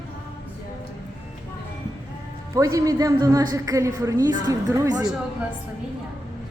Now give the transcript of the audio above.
Потім йдемо до наших каліфорнійських друзів. Божого благословення.